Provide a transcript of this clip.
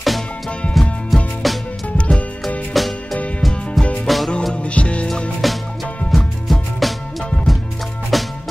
بارون می‌شه.